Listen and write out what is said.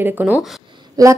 எடுக்கணும்.